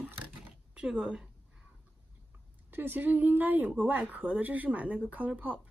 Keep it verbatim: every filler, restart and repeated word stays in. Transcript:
这个，这个其实应该有个外壳的，这是买那个 ColourPop。